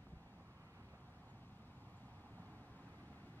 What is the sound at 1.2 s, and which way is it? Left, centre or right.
Vehicle, left.